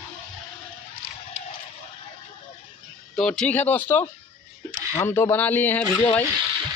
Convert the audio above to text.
तो ठीक है दोस्तों, हम तो बना लिए हैं वीडियो भाई।